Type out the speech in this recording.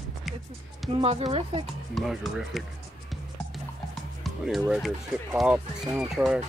It's muggerific. Muggerific. Plenty of records, hip hop, soundtrack.